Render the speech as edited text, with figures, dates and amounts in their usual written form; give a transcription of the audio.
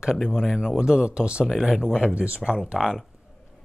Ka dhimanayno wadada toosanna Ilaahay nagu xifdiyo subxaana wa tacaala.